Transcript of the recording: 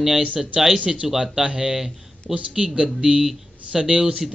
न्याय सच्चाई से चुकाता है, उसकी गद्दी सदैव उसी।